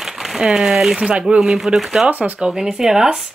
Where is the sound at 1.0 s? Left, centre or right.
Right.